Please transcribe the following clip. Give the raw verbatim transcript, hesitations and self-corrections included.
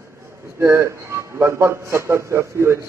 इसमें लगभग सत्तर से अस्सी।